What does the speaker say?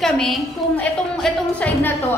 Kami, kung itong side na to.